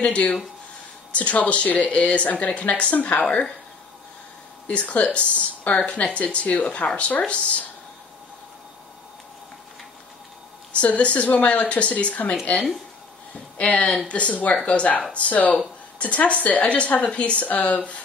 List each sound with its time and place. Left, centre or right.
0.0 s speech: left
4.6 s speech: left
5.7 s speech: left
6.1 s speech: left
10.7 s speech: left
13.6 s speech: left